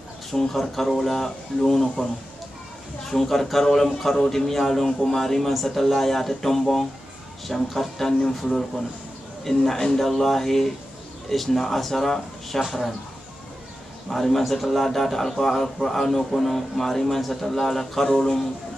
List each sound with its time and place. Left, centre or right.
0.6 s a man's voice: centre
3.1 s a man's voice: centre
14.0 s a man's voice: centre